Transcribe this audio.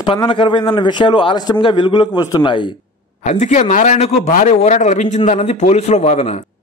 స్పందన కరువైందన్న విషయాలు ఆలస్యంగా వెలుగులోకి వస్తున్నాయి. అందుకే నారాయణకు భారీ ఊరట లభించిందన్నది పోలీసుల వాదన.